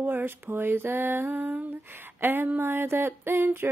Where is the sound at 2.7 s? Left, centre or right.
Right.